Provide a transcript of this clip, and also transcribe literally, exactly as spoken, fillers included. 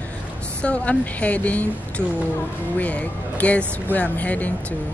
So I'm heading to where? Guess where I'm heading to?